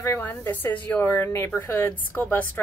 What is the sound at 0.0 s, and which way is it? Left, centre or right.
Speech, left.